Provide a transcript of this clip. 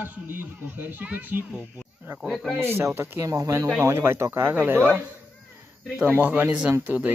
Livre, confere 55. Já colocamos o Celta aqui, mais ou menos no lugar onde vai tocar, galera, ó. Estamos organizando tudo aí.